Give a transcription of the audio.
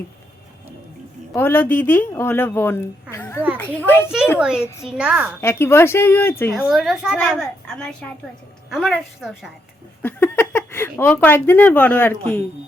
ও হলো দিদি, ও হলো বোন। আমি তো একই বয়সেই হয়েছি না? একই বয়সেই হয়েছিস। ওরও 7, আমার 7 বছর। আমারও তো 7। ও কয়েকদিনের বড় আর কি।